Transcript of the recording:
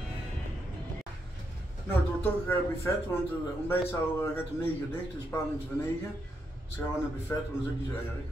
Nou, het wordt toch buffet, want de ontbijtzaal gaat om 9 uur dicht, dus een paar minuten voor 9. Dus gaan we naar het buffet, want dat is ook niet zo erg.